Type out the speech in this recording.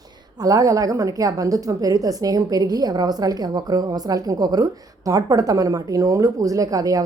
అలాగలాగా మనకి ఆ బంధుత్వం పెరుగుతుంది, స్నేహం పెరిగి ఎవరి అవసరాలకి ఒకరు అవసరాలకి ఇంకొకరు తోడ్పడతామన్నమాట. ఈ నోములు పూజలే కాదు, ఏ